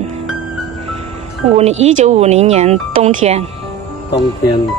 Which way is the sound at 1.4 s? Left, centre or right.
Right.